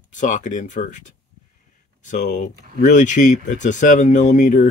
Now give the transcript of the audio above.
socket in first. So really cheap. It's a 7mm.